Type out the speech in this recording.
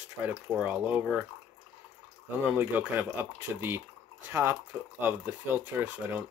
Try to pour all over. I'll normally go kind of up to the top of the filter so I don't